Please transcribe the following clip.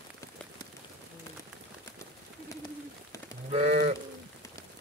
(no speech)